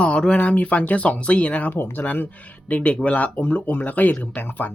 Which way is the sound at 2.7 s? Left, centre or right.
Left.